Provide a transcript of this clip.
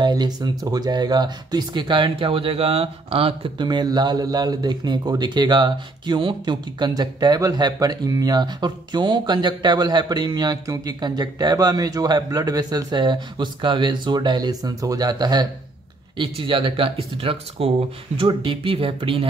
Dilation हो जाएगा। तो इसके कारण क्या हो जाएगा, आंख तुम्हें लाल लाल देखने को दिखेगा। क्यों? क्योंकि कंजक्टिवल हाइपरइमिया। और क्यों कंजक्टिवल हाइपरइमिया? क्योंकि कंजक्टिवा में जो है ब्लड वेसल्स है उसका वेसोडायलेशन हो जाता है। एक चीज याद रखना, इस ड्रग्स को जो डिपिवेफ्रिन।